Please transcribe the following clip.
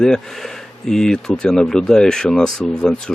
І тут я наблюдаю, що у нас в ланцюжку.